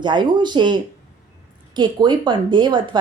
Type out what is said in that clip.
સમજાયું હશે કે કોઈ પણ દેવ અથવા